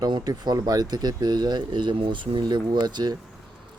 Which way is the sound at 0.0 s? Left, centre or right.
Right.